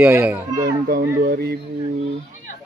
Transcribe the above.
Iya. Dan tahun 2000.